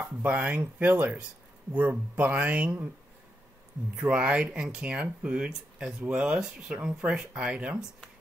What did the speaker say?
Buying fillers. We're buying dried and canned foods as well as certain fresh items.